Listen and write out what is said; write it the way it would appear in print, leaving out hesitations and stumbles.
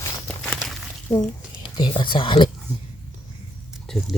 โอ้ย แตกอาสาเลย ถึก